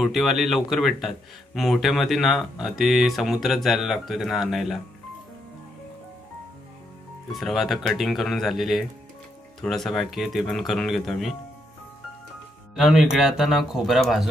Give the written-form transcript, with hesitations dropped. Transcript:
छोटेवाले लवकर भेटतात, मोठ्यामध्ये ना ते समुद्रात जायला लागतो त्यांना आणायला. ते सर्व आता कटिंग करून झालेली आहे, थोडासा बाकी आहे ते पण करून घेतो मी. मित्रांनो, इकडे आता ना खोबरा भाजून.